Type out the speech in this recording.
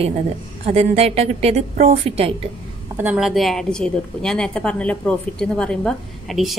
ചെയ്യുന്നത്. അതെന്തായിട്ടാണ് കിട്ടിയത്? പ്രോഫിറ്റായിട്ട്. അപ്പോൾ നമ്മളത് ആഡ് ചെയ്ത് കൊടുക്കും. ഞാൻ നേരത്തെ പറഞ്ഞല്ലോ, പ്രോഫിറ്റ് എന്ന് പറയുമ്പോൾ അഡീഷൻ.